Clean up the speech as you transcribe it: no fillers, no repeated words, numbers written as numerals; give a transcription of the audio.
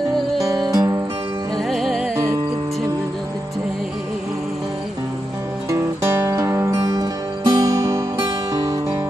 At the dimming of the day.